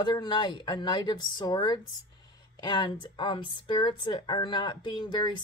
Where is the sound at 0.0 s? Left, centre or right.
Centre.